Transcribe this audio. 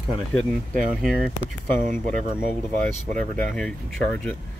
Kind of hidden down here. Put your phone, whatever, mobile device, whatever down here, you can charge it.